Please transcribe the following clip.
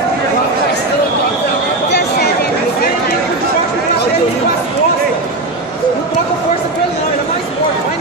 Não troca força com ele não, ele é mais forte. Vai.